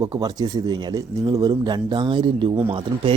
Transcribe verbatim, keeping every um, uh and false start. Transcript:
Purchase ചെയ്ത് കഴിഞ്ഞാൽ നിങ്ങൾ വെറും രണ്ടായിരം രൂപ മാത്രം പേ.